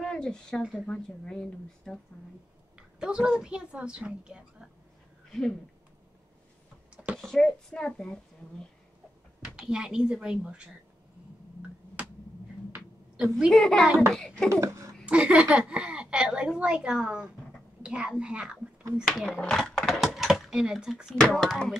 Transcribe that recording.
Everyone just shoved a bunch of random stuff on. Those were the pants I was trying to get, but Shirt's not that silly. Yeah, it needs a rainbow shirt. If we combine it looks like Cat in the Hat with blue skin and a tuxedo on with.